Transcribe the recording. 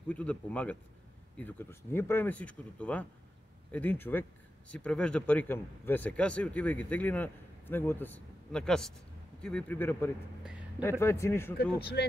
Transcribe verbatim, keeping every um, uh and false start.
Които да помагат. И докато ние правим всичкото това, един човек си превежда пари към В С каса и отива и ги тегли на, в неговата, на касата. Отива и прибира парите. Е, това е циничното. Като член.